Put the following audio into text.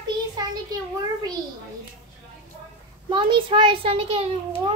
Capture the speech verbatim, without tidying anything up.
He's starting to get worried. Mommy's heart is starting to get worried.